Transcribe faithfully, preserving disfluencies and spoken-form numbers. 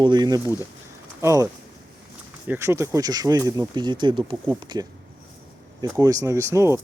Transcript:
І не буде. Але якщо ти хочеш вигідно підійти до покупки якогось навісного,